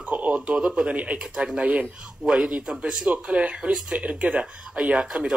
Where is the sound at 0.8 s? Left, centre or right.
Right.